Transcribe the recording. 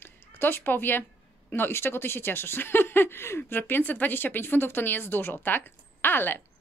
Ktoś powie, no i z czego ty się cieszysz? Że 525 funtów to nie jest dużo, tak? Ale